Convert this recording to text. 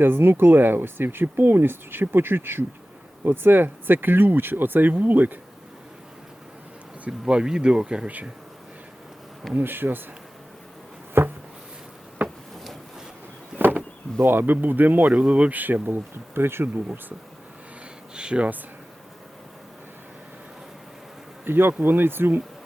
З нуклеусів, чи повністю, чи по чуть-чуть. Оце ключ, оцей вулик. Ці два відео, короче. А ну щас. Да, аби був димарь, то взагалі було б тут причудово все. Щас. Як вони цю.